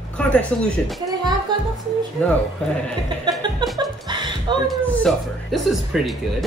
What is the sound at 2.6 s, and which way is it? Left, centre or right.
Speech, centre.